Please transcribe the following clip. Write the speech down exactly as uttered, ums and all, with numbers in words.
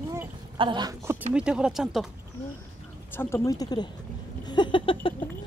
あらら、こっち向いて、ほら、ちゃんと。ちゃんと向いてくれ。